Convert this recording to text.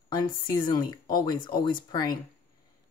Unceasingly, always, always praying.